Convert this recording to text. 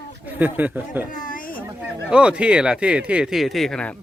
โอ้เท่ล่ะเท่เท่เท่เท่ขนาด